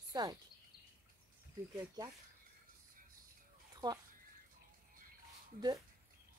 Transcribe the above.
5, plus que 4, 3, 2.